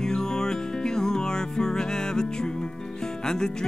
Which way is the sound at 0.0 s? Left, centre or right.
Centre.